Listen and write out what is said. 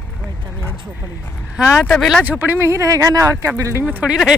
हाँ, तबेला झोपड़ी में ही रहेगा ना, और क्या बिल्डिंग में थोड़ी रहेगा।